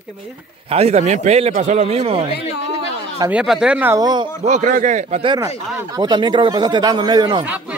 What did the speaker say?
Ah, sí, también P le pasó lo mismo. También Paterna, vos creo que, Paterna, vos también creo que pasaste dando medio, ¿no?